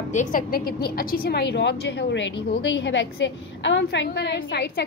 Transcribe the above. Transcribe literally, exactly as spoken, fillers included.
आप देख सकते हैं कितनी अच्छी सी हमारी रॉब जो है वो रेडी हो गई है बैक से। अब हम फ्रंट पर आए साइड।